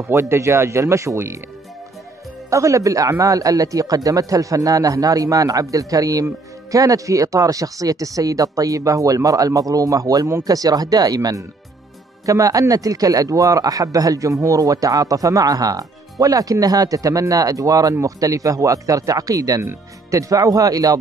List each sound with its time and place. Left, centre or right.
0.1 s speech: right
2.5 s a man's voice: right
19.6 s a man's voice: right